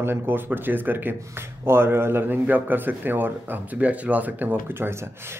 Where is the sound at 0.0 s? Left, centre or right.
Right.